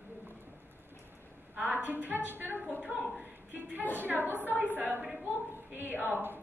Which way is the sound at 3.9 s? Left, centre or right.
Right.